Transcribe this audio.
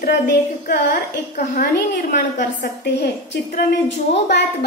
देखकर एक कहानी निर्माण कर सकते हैं। चित्र में जो बात।